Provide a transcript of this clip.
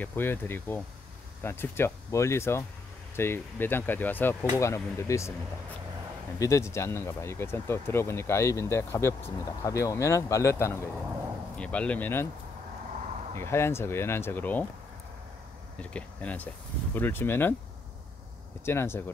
보여드리고, 일단 직접 멀리서 저희 매장까지 와서 보고 가는 분들도 있습니다. 믿어지지 않는가 봐요. 이것은 또 들어보니까 아이비인데 가볍습니다. 가벼우면은 말랐다는 거예요. 이게 말르면은 이게 하얀색으로, 연한색으로 이렇게 연한색, 물을 주면은 진한색으로.